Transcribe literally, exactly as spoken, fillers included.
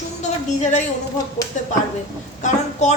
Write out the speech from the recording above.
সুন্দর নিজেরাই অনুভব করতে পারবেন, কারণ।